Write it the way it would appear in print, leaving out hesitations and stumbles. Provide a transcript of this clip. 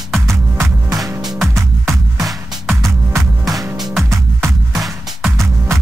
(no speech)